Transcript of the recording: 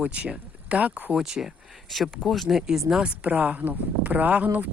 Хоче, так хоче, щоб кожен із нас прагнув, прагнув.